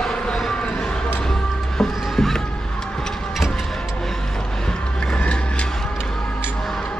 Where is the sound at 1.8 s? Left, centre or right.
Centre.